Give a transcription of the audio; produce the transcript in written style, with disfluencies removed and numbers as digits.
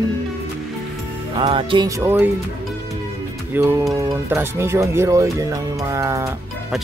Change oil, yung transmission, gear oil, yun lang yung mga.